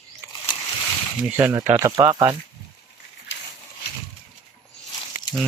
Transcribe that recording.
Minsan natatapakan.